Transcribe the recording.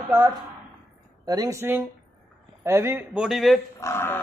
काठ, रिंग सींग, heavy body weight.